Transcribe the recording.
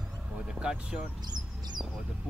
Or the cut shot or the